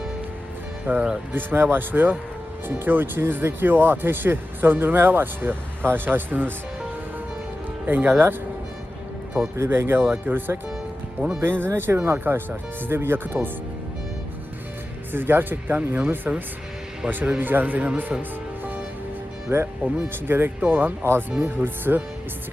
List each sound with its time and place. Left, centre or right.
0.9 s speech: right
7.9 s speech: right
9.6 s speech: right
15.1 s speech: right
17.4 s speech: right
18.2 s music: right
19.5 s speech: right